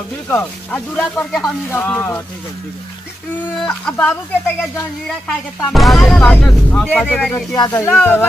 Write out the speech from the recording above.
ठीक है। आ दूरा करके हम ही रख लेबो। ठीक है ठीक है। बाबू के तैया जंजीरा खा के तमाशा दे दे। लो।